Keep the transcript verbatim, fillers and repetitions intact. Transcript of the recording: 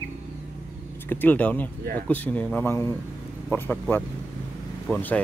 Kecil daunnya, Ya. bagus ini memang prospek buat bonsai.